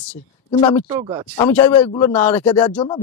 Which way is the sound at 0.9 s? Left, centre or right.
Centre.